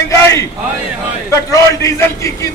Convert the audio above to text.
महंगाई, petrol diesel की।